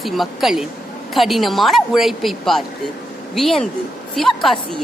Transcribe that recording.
மக்களின் கடினமான உழைப்பை பார்த்து வியந்து சிவகாசியை.